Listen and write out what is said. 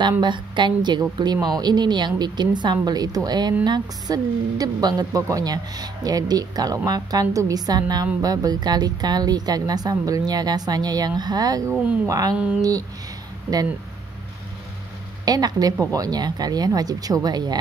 Tambahkan jeruk limau. Ini nih yang bikin sambal itu enak, sedep banget pokoknya. Jadi kalau makan tuh bisa nambah berkali-kali karena sambelnya rasanya yang harum, wangi, dan enak deh pokoknya. Kalian wajib coba ya.